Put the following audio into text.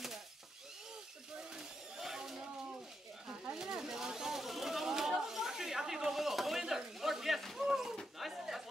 The brain. Oh no. Hasn't that been like that? Actually, go, go, go. Go in there. Lord, yes. Nice. That's